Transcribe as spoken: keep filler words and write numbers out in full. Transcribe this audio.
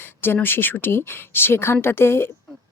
যেন শিশুটি সেখানটাতে।